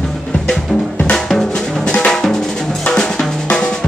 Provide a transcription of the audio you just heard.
(no speech)